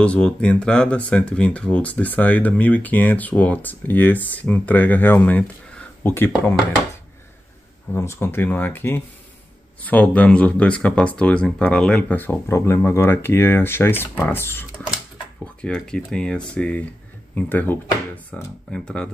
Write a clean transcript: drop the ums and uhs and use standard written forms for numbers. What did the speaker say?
12 volts de entrada, 120 volts de saída, 1500 watts. E esse entrega realmente o que promete. Vamos continuar aqui. Soldamos os dois capacitores em paralelo, pessoal. O problema agora aqui é achar espaço, porque aqui tem esse interruptor, essa entrada.